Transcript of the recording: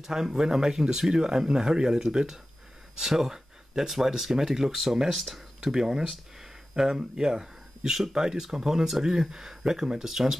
Time when I'm making this video, I'm in a hurry a little bit, so that's why the schematic looks so messed, to be honest. Yeah, you should buy these components. I really recommend this transmitter.